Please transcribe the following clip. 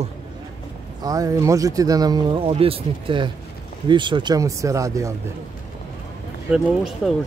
A možete da nam objasnite više o čemu se radi ovde? Prema Ustavu.